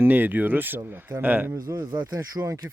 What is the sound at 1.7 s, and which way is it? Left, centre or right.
Speech, right.